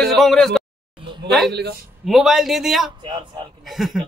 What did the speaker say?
कांग्रेस का मोबाइल मिलेगा, मोबाइल दे दिया। 4 साल की।